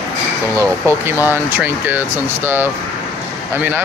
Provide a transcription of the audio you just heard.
Some little Pokemon trinkets and stuff. I mean, I